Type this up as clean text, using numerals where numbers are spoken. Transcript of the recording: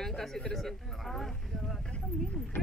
Casi 300.